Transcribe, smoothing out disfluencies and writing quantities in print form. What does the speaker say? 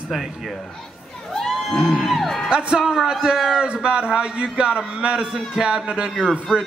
Thank you. That song right there is about how you got a medicine cabinet in your refrigerator.